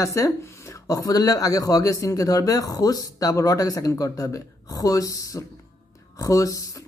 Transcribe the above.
আছে, অকফ ধরলে আগে খগে সিনকে ধরবে খুস, তারপর রটাকে সেকেন্ড করতে হবে খুস খুস।